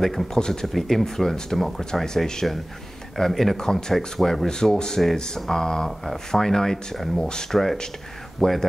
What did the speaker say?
They can positively influence democratisation in a context where resources are finite and more stretched, where